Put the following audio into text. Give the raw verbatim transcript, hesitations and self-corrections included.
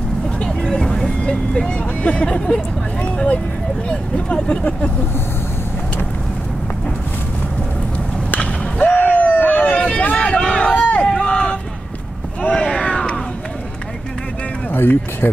I can't do this with this thing on. I'm like, I can't, come on. Are you kidding?